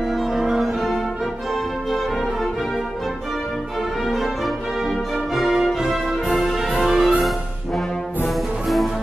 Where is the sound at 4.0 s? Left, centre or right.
Centre.